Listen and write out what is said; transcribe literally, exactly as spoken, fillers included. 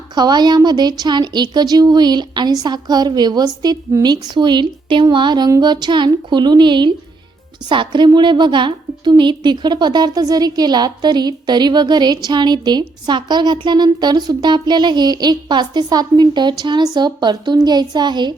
खवा यामध्ये छान एकजीव होईल आणि साखर व्यवस्थित मिक्स होईल तेव्हा रंग छान खुलून येईल. साखरेमुळे बघा, तुम्ही तिखट पदार्थ जरी केला तरी तरी वगैरे छान येते. साखर घातल्यानंतर सुद्धा आपल्याला हे एक पाच ते सात मिनिटं छान असं परतून घ्यायचं आहे.